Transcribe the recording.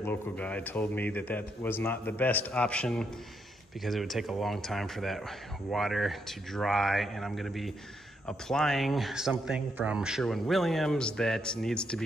Local guy told me that that was not the best option because it would take a long time for that water to dry, and I'm gonna be applying something from Sherwin-Williams that needs to be